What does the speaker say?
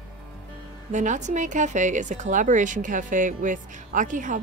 The Natsume Cafe is a collaboration cafe with Akihabara.